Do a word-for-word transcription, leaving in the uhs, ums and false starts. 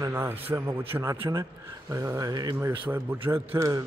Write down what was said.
Na sve moguće načine, e, imaju svoje budžete.